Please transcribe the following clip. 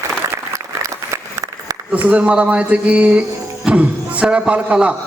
तसं जर मला म्हणायचं की सगळ्या पालकाला.